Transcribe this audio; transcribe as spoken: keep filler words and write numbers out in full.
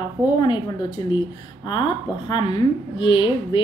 హో అనేటువంటిది వచ్చింది. ఆప్ హమ్ ఏ వే.